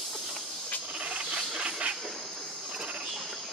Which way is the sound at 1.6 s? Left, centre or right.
Right.